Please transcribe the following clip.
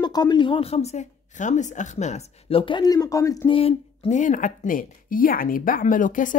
المقام اللي هون 5، 5 أخماس. لو كان اللي مقام 2، 2 على 2، يعني بعمله كسر.